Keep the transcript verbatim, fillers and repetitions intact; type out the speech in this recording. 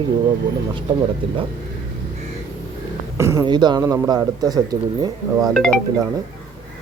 രൂപ പോലും നഷ്ടം വരത്തില്ല. ഇതാണ് നമ്മുടെ അടുത്ത സെറ്റ് കുഞ്ഞ്, വാലുകറുപ്പിലാണ്.